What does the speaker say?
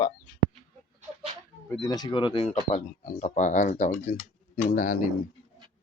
Pwede na siguro ito yung kapal. Ang kapal, tawag din. Yung lalim.